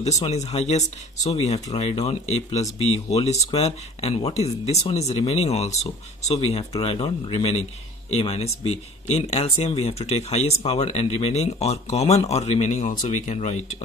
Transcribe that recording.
This one is highest, so we have to write down a plus b whole square, and what is this one is remaining also, so we have to write down remaining a minus b. In LCM we have to take highest power and remaining, or common or remaining also we can write.